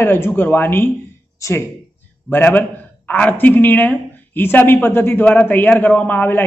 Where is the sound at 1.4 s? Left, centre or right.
Left.